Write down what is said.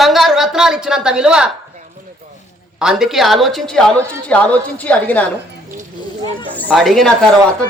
బంగారు రత్నాలు ఇచ్చినంత విలువ. అందుకే ఆలోచించి ఆలోచించి ఆలోచించి అడిగినాను. అడిగిన తర్వాత.